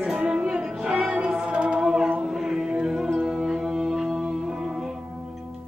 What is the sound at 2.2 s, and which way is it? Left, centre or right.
Music, centre.